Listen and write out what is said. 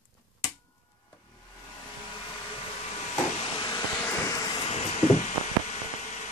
(no speech)